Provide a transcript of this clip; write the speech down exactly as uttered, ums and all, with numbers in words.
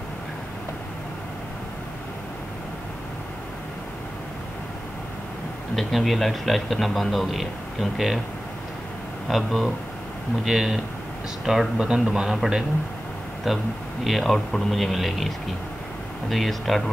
देखें अब ये लाइट फ्लैश करना बंद हो गई है, क्योंकि अब मुझे स्टार्ट बटन दबाना पड़ेगा तब ये आउटपुट मुझे मिलेगी इसकी। अगर ये स्टार्ट।